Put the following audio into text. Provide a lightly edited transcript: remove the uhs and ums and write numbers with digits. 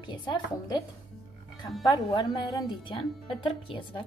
Pjesa e fundit, kam mbaruar me renditjen e tërë pjesëve.